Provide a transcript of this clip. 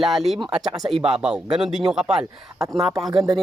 Ilalim at saka sa ibabaw. Ganon din yung kapal. At napakaganda.